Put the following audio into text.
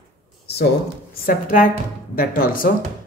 So subtract that also.